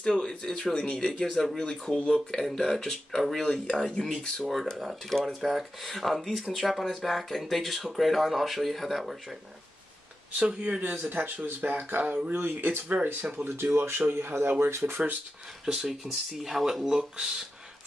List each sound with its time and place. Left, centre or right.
0.0 s speech: centre
1.3 s speech: centre
1.6 s speech: centre
5.1 s speech: centre
10.6 s speech: right
13.6 s speech: right
15.6 s speech: centre